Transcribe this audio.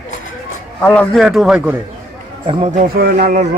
আল্লাহ যদি একটু উপায় করে, একমাত্র অসহায় আল্লাহর।